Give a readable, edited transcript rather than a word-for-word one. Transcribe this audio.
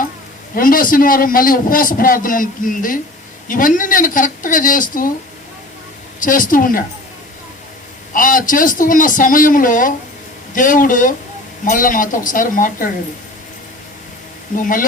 రెండో శనివారం మళ్ళీ ఉపవాస ప్రార్థన ఉంటుంది. ఇవన్నీ నేను కరెక్ట్గా చేస్తూ చేస్తూ ఉన్నా. ఆ చేస్తూ ఉన్న సమయంలో దేవుడు మళ్ళీ నాతో ఒకసారి మాట్లాడాడు, నువ్వు మళ్ళీ.